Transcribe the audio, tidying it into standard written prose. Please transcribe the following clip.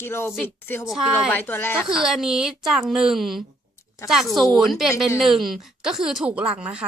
กิโลบิต46 ใช่ กิโลไบต์ตัวแรก ก็คืออันนี้จาก1 จาก0เปลี่ยนเป็น1ก็คือถูกหลักนะคะ